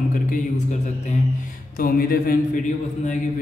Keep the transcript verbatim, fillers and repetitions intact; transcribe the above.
करके यूज़ कर सकते हैं। तो उम्मीद है फ्रेंड्स वीडियो पसंद आएगी।